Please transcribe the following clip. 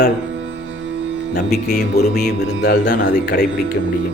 நம்பிக்கையும் பொறுமையும் இருந்தால்தான் அதை கடைபிடிக்க முடியும்.